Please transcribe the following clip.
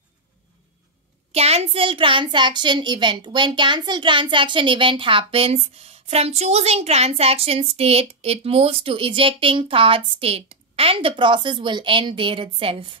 Cancel transaction event. When cancel transaction event happens, from choosing transaction state, it moves to ejecting card state and the process will end there itself.